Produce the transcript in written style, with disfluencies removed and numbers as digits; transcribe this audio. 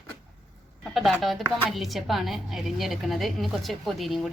അപ്പോൾ ഇതാട്ടോ, ഇതിപ്പോൾ മല്ലിച്ചപ്പാണ് അരിഞ്ഞെടുക്കുന്നത്. ഇനി കുറച്ച് പുതിനയും കൂടി.